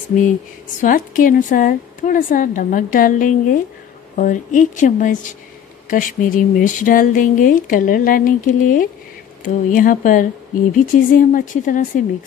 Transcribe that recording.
इसमें स्वाद के अनुसार थोड़ा सा नमक डाल लेंगे और 1 चम्मच कश्मीरी मिर्च डाल देंगे कलर लाने के लिए। तो यहाँ पर ये भी चीज़ें हम अच्छी तरह से मिक्स।